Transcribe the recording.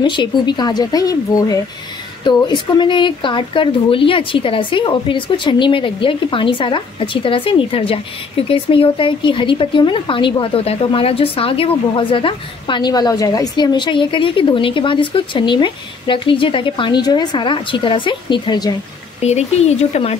में शेपू भी कहा जाता है, ये वो है। तो इसको मैंने काट कर धो लिया अच्छी तरह से और फिर इसको छन्नी में रख दिया कि पानी सारा अच्छी तरह से निथर जाए, क्योंकि इसमें ये होता है कि हरी पत्तियों में ना पानी बहुत होता है तो हमारा जो साग है वो बहुत ज़्यादा पानी वाला हो जाएगा। इसलिए हमेशा ये करिए कि धोने के बाद इसको छन्नी में रख लीजिए ताकि पानी जो है सारा अच्छी तरह से निथर जाए। ये देखिए, ये जो टमाटर